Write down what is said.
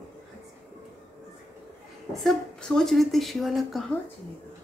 सब सोच रहे थे शिवाला कहाँ चलेगा।